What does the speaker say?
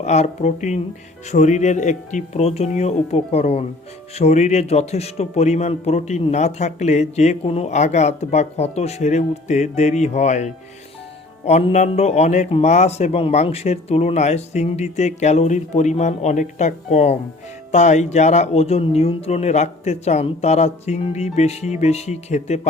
আর protein শরীরের একটি প্রয়োজনীয় উপকরণ। শরীরে যথেষ্ট পরিমাণ প্রোটিন না থাকলে যে কোনো আঘাত বা ক্ষত সেরে উঠতে দেরি হয়। অন্যান্য অনেক মাছ এবং মাংসের তুলনায় চিংড়িতে ক্যালোরির পরিমাণ অনেকটা কম। তাই যারা ওজন নিয়ন্ত্রণে রাখতে চান তারা চিংড়ি বেশি বেশি খেতে।